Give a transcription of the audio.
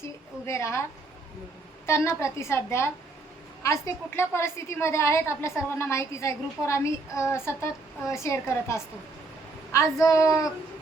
उभे राहा, त्यांना प्रतिसाद द्या. आज ते कुठल्या परिस्थितीमध्ये आहेत आपल्या सर्वांना माहितीच आहे. ग्रुपवर आम्ही सतत शेअर करत असतो. आज.